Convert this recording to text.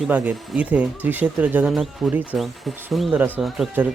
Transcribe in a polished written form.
बागेत इथे श्री क्षेत्र जगन्नाथपुरीचं खूप सुंदर असं स्ट्रक्चर.